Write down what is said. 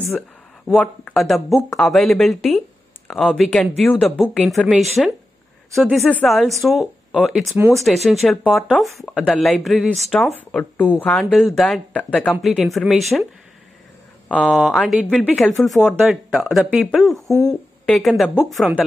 What the book availability, we can view the book information. So this is also its most essential part of the library staff to handle that the complete information, and it will be helpful for the people who taken the book from the